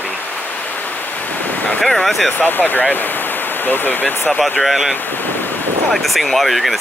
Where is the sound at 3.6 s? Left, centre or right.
Left.